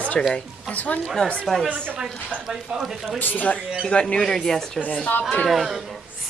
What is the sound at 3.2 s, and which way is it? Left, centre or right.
Speech, left.